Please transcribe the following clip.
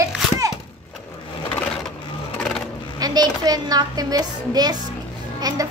It rip! And the Twin Noctemis disc and the